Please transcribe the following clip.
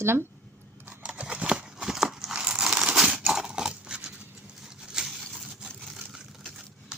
দিলাম।